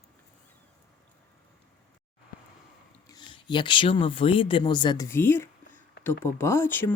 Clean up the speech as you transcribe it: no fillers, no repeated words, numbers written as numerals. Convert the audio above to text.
Якщо ми вийдемо за двір, то побачимо.